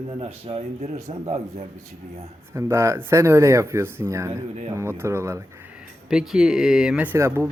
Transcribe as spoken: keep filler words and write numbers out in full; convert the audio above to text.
Aşağı indirirsen daha güzel biçiliyor. Sen daha sen öyle yapıyorsun yani Ben öyle yapıyorum. motor olarak. Peki e, mesela bu.